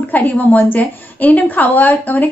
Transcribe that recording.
খাই থাকিব মন যায়, এনি টাইম খাব মানে।